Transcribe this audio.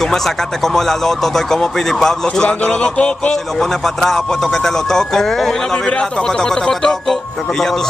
Tú me sacaste como la loto, estoy como Pidi Pablo, sudando los dos cocos. Si lo pones para atrás, apuesto que te lo toco. Como la vibra, toco, toco, toco, toco. Y ya tú